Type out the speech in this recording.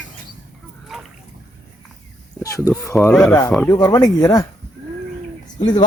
শুধু ফল আর ফল। ভিডিও করবা নাকি না?